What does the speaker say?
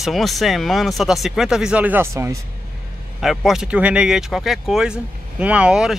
Uma semana só dá 50 visualizações. Aí eu posto aqui o Renegade qualquer coisa, com uma hora.